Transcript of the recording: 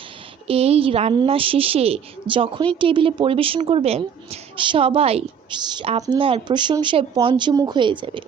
এই রান্না শেষে যখনই টেবিলে পরিবেশন করবেন, সবাই আপনার প্রশংসায় পঞ্চমুখ হয়ে যাবে।